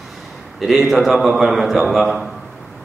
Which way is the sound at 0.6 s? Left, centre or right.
Centre.